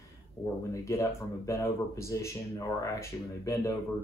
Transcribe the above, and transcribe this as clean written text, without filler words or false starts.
or when they get up from a bent over position, or actually when they bend over.